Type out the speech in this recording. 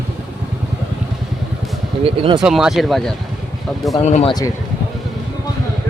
এগুলো সব মাছের বাজার, সব দোকানগুলো মাছের।